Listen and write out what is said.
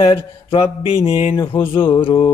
Rabbinin huzuru.